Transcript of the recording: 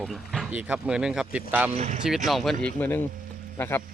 ผมอีกครับมือหนึงครับติดตามชีวิตน้องเพิ่นอีกมือหนึงนะครับ